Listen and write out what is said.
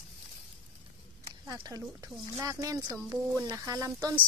รากทะลุถุงรากแน่นสมบูรณ์นะคะลำต้น